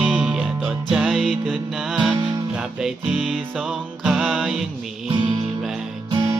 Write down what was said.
อย่าถอดใจเถิดนาตราบใดที่สองขายังมีแรง